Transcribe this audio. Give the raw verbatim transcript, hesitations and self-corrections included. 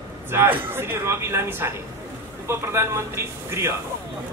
चार, श्री रवि लामिछाने, उप प्रधानमन्त्री गृह।